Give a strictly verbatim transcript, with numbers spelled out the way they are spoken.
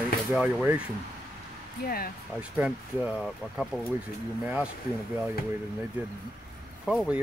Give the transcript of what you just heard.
Evaluation. Yeah. I spent uh, a couple of weeks at UMass being evaluated, and they did probably.